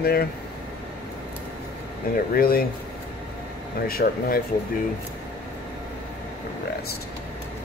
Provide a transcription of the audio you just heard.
There, and it really, nice sharp knife will do the rest.